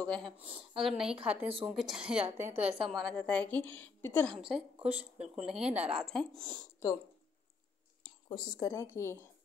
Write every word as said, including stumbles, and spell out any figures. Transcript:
हो गए हैं। अगर नहीं खाते हैं, सूंघ के चले जाते हैं, तो ऐसा माना जाता है कि पितर हमसे खुश बिल्कुल नहीं है, नाराज़ हैं। तो कोशिश करें कि।